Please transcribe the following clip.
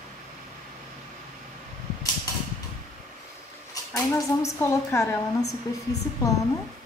Aí nós vamos colocar ela na superfície plana.